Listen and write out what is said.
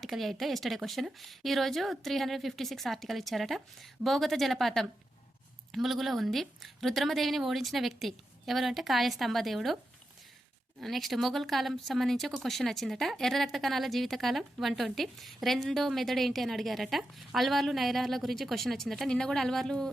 Article 8 yesterday question. ఈరోజు 356 article ఇచ్చారట. బొగత జలపాతం ములుగులో ఉంది. రుద్రమదేవిని ఓడించిన వ్యక్తి ఎవరు అంటే కాయస్తంభదేవుడు. నెక్స్ట్ మొఘల్ కాలం సంబంధించి ఒక క్వశ్చన్ వచ్చిందట. ఎర్ర రక్త కణాల జీవితకాలం 120. రెండో మెదడు ఏంటి అని అడిగారట. అల్వార్లు నయనార్ల గురించి క్వశ్చన్ వచ్చిందట. నిన్న కూడా అల్వార్లు